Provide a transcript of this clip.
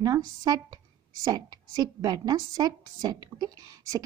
Sat, sat, sit, बैठना, sat, sat. Okay.